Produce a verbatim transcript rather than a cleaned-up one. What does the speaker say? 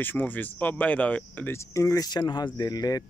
Movies. Oh, by the way, the English channel has the late.